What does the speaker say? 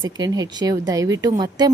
Second head shave ದಯವಿಟ್ಟು ಮತ್ತೆ.